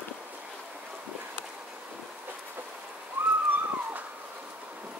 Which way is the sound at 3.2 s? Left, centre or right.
Right.